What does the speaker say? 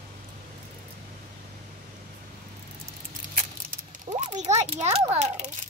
Ooh, we got yellow.